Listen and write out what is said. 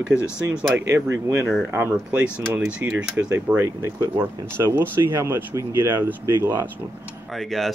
Because it seems like every winter I'm replacing one of these heaters because they break and they quit working. So we'll see how much we can get out of this Big Lots one. Alright guys,